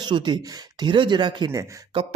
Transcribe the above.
સુધી ધીરજ રાખીને.